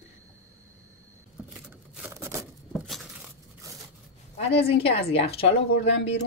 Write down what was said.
بعد از اینکه از یخچال آوردم بیرون.